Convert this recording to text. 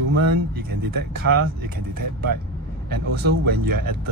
Human, it can detect cars, it can detect bike. And also when you are at the